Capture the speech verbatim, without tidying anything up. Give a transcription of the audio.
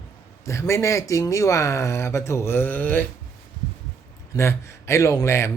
นะไม่แน่จริงนี่ว่าปะโถเอ้ย นะไอ้โรงแรม